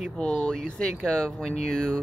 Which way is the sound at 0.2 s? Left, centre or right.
Centre.